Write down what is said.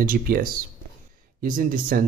GPS. Using the